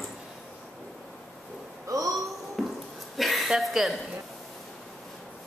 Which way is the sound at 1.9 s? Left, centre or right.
Right.